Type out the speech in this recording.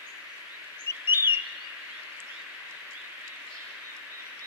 (no speech)